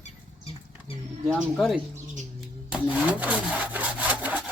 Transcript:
જામ કરી અને મૂકી.